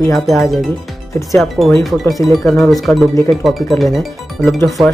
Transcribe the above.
यहाँ पे आ जाएगी। फिर से आपको वही फ़ोटो सिलेक्ट करना है और उसका डुप्लीकेट कॉपी कर लेना है, मतलब जो फर्स्ट।